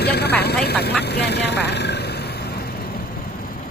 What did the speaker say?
Cho các bạn thấy tận mắt nha các bạn.